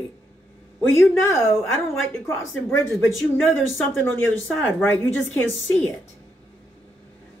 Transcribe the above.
Well, you know, I don't like to cross them bridges, but you know there's something on the other side, right? You just can't see it.